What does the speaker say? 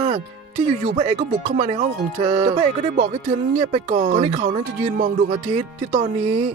ากๆ ที่อยู่ๆพระเอกก็บุกเข้ามาในห้องของเธอ แต่พระเอกก็ได้บอกให้เธอนั้นเงียบไปก่อนก่อนที่เขานั้นจะยืนมองดวงอาทิตย์ที่ตอนนี้